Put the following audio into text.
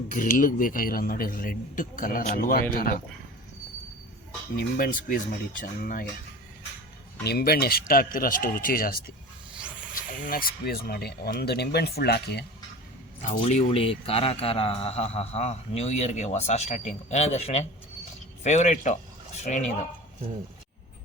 ಗ್ರಿಲ್ಗೆ ಬೇಕಾಗಿರೋದು ನೋಡಿ, red colour halwa ಥರ. ನಿಂಬೆಹಣ್ಣು ಸ್ಕ್ವೀಸ್ ಮಾಡಿ ಚೆನ್ನಾಗಿ. ನಿಂಬೆಹಣ್ಣು ಎಷ್ಟು ಹಾಕ್ತೀರೋ ಅಷ್ಟು ರುಚಿ ಜಾಸ್ತಿ. ಚೆನ್ನಾಗಿ ಸ್ಕ್ವೀಸ್ ಮಾಡಿ, ಒಂದು ನಿಂಬೆಹಣ್ಣು ಫುಲ್ ಹಾಕಿ. ಆ ಹುಳಿ ಹುಳಿ, ಖಾರ ಖಾರ, ಆಹಾ ಹಾ ಹಾ. ನ್ಯೂ ಇಯರ್ಗೆ ಹೊಸ ಸ್ಟಾರ್ಟಿಂಗ್. ಏನದ ಶ್ರೇಣಿ? ಫೇವ್ರೇಟು ಶ್ರೇಣಿದು.